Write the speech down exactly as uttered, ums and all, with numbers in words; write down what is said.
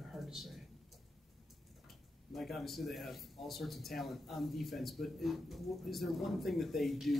Hard to say. Mike, obviously they have all sorts of talent on defense, but is, is there one thing that they do